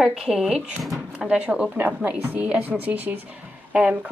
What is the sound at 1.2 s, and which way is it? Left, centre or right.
A woman's voice, centre.